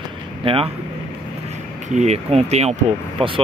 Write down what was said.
né? Que com o tempo passou